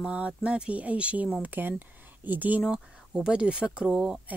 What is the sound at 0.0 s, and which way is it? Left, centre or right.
Speech, centre.